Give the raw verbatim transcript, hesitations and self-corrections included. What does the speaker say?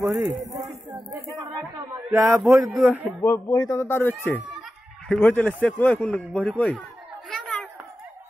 বহরি বহরি বহরি তো দাঁড় হচ্ছে, ওই চলে এসছে। কই কোন বহরি কই?